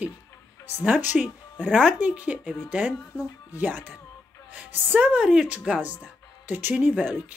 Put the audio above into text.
Znači, radnik je evidentno jadan. Sama riječ gazda te čini velikim.